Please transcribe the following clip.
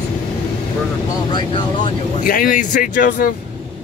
Further palm right down on you. You got anything to say, Joseph?